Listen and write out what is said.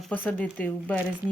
Посадити в березні.